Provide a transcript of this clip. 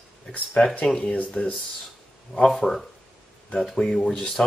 expecting is this offer that we were just